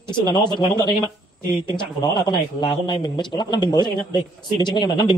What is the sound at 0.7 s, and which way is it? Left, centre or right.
Speech, centre.